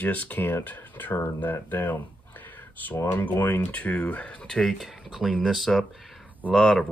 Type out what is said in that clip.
Just can't turn that down. So I'm going to clean this up. A lot of